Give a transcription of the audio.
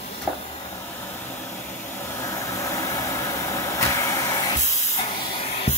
(no speech)